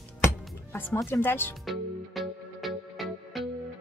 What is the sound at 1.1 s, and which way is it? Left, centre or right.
Speech, left.